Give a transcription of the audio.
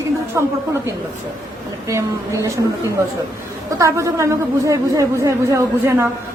কিন্তু সম্পর্ক হলো 3 বছর, মানে প্রেম রিলেশন হলো 3 বছর। তো তারপর যখন আমি ওকে বুঝাই বুঝাই বুঝাই বুঝাই, ও বুঝে না।